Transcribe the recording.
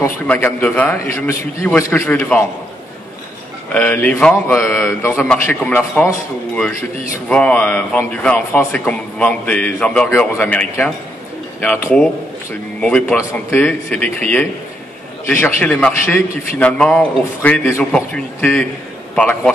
Construit ma gamme de vins et je me suis dit où est-ce que je vais les vendre? Les vendre dans un marché comme la France, où je dis souvent vendre du vin en France, c'est comme vendre des hamburgers aux Américains. Il y en a trop, c'est mauvais pour la santé, c'est décrié. J'ai cherché les marchés qui finalement offraient des opportunités par la croissance.